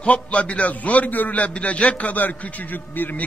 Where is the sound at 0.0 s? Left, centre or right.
Left.